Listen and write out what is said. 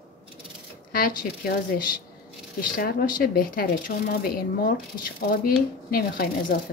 هرچی پیازش بیشتر باشه بهتره، چون ما به این مرغ هیچ آبی نمی‌خوایم اضافه.